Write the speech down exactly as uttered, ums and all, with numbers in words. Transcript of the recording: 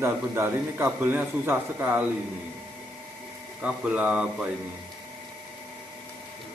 Bentar, bentar, ini kabelnya susah sekali ini. Kabel apa ini?